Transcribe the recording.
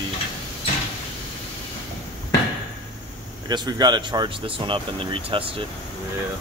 I guess we've got to charge this one up and then retest it. Yeah.